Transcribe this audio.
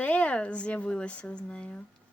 Ідея з'явилася з нею.